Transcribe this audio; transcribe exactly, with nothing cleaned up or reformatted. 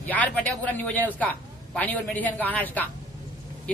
यार पटिया पूरा नियोजन है उसका, पानी और मेडिसिन का, अनाज का।